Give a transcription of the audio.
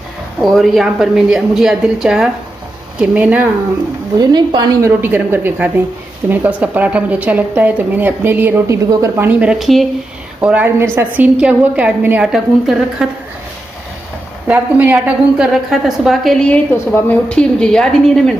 और यहाँ पर मुझे आज दिल चाहा कि मैं ना वो जो नहीं पानी में रोटी गर्म करके खाते हैं, तो मैंने कहा उसका पराठा मुझे अच्छा लगता है, तो मैंने अपने लिए रोटी भिगो कर पानी में रखी है। और आज मेरे साथ सीन क्या हुआ कि आज मैंने आटा गूंद कर रखा था, रात को मैंने आटा गूंद कर रखा था सुबह के लिए, तो सुबह मैं उठी मुझे याद ही नहीं रहा, मैंने।